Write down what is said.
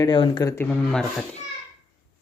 येड्यावानी करते म्हणून मार खाते.